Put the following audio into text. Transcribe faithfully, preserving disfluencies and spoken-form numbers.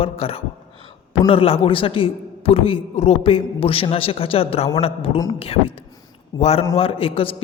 करावा. पुनर्लागवडीसाठी पूर्वी रोपे बुरशीनाशकाच्या द्रावणात बुडवून घ्यावीत. वारंवार एकच.